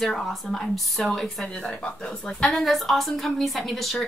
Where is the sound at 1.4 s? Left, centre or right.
Centre.